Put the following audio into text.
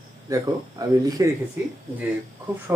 দেখো, আমি লিখে রেখেছি যে খুব।